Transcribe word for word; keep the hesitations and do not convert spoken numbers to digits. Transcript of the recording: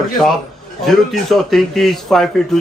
Shop zero तीन सौ तैंतीस five eight two.